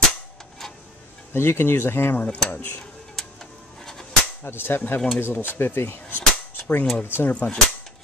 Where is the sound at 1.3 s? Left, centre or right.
Left.